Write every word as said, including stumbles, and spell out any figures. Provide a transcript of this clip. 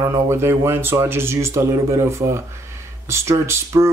I don't know where they went, so I just used a little bit of uh, stretch sprue.